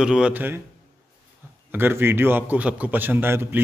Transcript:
ज़रूरत है। अगर वीडियो आपको सबको पसंद आए तो प्लीज़।